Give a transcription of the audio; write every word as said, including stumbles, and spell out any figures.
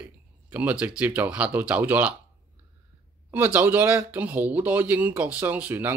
咁啊直接就嚇到走咗啦。咁啊走咗呢，咁好多英國商船啊。